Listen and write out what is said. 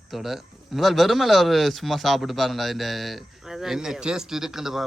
முதல் வெறுமலை ஒரு சும்மா சாப்பிட்டு பாருங்க, അതിന്റെ என்ன டேஸ்ட் இருக்குன்னு.